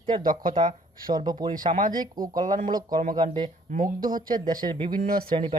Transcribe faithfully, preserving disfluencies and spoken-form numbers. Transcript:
দক্ষতা, সর্বোপরি সামাজিক ও কল্যাণমূলক কর্মকাণ্ডে মুগ্ধ হচ্ছে দেশের বিভিন্ন শ্রেণী।